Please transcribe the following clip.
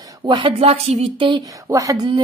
واحد l'activité، واحد.